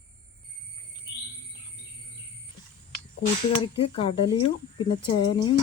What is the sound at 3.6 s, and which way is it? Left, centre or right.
Speech, centre.